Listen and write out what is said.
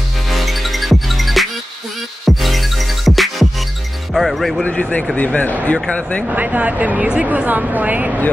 All right, Ray, what did you think of the event? Your kind of thing? I thought the music was on point.